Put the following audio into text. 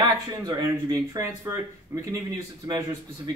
Reactions or energy being transferred, and we can even use it to measure specific